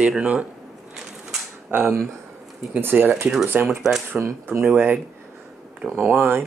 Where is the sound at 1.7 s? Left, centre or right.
Right.